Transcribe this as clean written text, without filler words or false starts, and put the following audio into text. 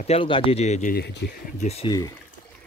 Até lugar de se.